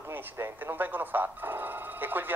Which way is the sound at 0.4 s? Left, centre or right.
Right.